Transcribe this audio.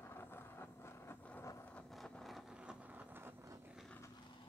(no speech)